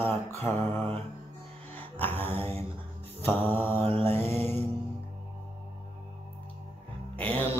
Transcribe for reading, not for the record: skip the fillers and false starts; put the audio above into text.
Car. I'm falling. In.